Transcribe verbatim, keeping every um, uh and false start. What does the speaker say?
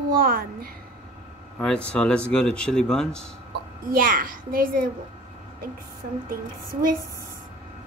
One. All right, so let's go to Chili Buns. Yeah, there's a like something Swiss.